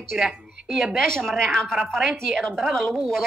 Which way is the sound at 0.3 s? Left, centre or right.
Centre.